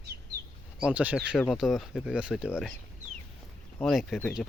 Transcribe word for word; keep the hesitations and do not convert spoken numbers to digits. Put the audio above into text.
পঞ্চাশ একশোর মতো পেঁপে গাছ হইতে পারে, অনেক পেঁপে। যে।